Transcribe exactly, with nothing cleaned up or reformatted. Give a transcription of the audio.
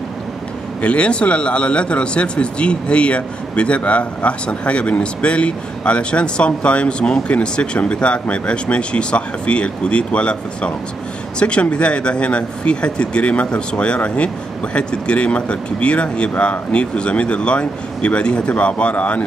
ال insula اللي على ال lateral surface دي هي بتبقى أحسن حاجة بالنسبة لي، علشان sometimes ممكن ال section بتاعك ما يبقاش ماشي صح في ال caudate ولا في ال thalamus. ال section بتاعي ده هنا في حتة gray matter صغيرة اهي وحتة gray matter كبيرة، يبقى near to the middle line، يبقى دي هتبقى عبارة عن.